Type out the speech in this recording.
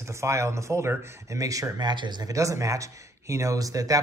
The file in the folder and make sure it matches. And if it doesn't match, he knows that that